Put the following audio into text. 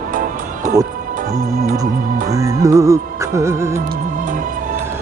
꽃구름 흘러간.